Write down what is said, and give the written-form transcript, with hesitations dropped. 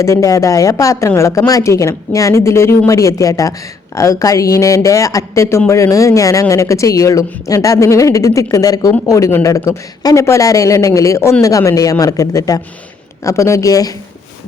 അതിന്റേതായ പാത്രങ്ങളൊക്കെ മാറ്റി വയ്ക്കണം. ഞാനിതിലൊരു മടിയെത്തിയാട്ടാ, കഴിയുന്നതിന്റെ അറ്റെത്തുമ്പോഴാണ് ഞാൻ അങ്ങനെയൊക്കെ ചെയ്യുള്ളൂ. എന്നിട്ട് അതിന് വേണ്ടിയിട്ട് തിക്കും തിരക്കും ഓടിക്കൊണ്ട് നടക്കും. എന്നെ പോലെ ആരെങ്കിലും ഉണ്ടെങ്കിൽ ഒന്ന് കമൻറ്റ് ചെയ്യാൻ മറക്കരുത് കേട്ടോ. അപ്പോൾ നോക്കിയേ.